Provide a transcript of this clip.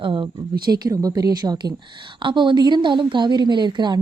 விஜய்க்கு ரொம்ப பெரிய ஷாக்கிங். அப்போ வந்து இருந்தாலும் காவேரி மேலே இருக்கிற